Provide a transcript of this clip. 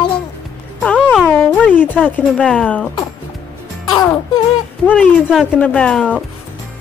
Oh, what are you talking about? What are you talking about?